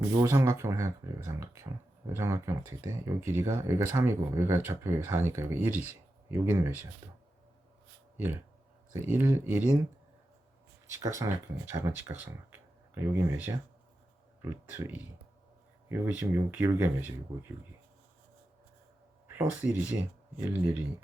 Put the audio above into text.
요 삼각형을 생각해보자. 요 삼각형. 요 삼각형 어떻게 돼? 요 길이가 여기가 3이고 여기가 좌표가 4니까 여기 1이지. 여기는 몇이야 또? 1. 그래서 1, 1인 직각삼각형이야. 작은 직각삼각형. 그러니까 여기 몇이야? 루트 2. 여기 지금 요 기울기가 몇이야? 요거 기울기. 플러스 1이지? 1, 1이니까.